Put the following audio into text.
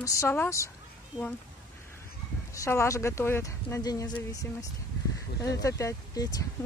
Шалаш, вон. Шалаш готовят на День независимости. Это опять петь.